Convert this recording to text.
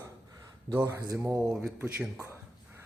До зимового відпочинку.